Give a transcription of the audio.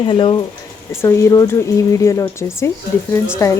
Hello, so ఈరోజు ఈ వీడియోలో వచ్చేసి డిఫరెంట్ స్టైల్.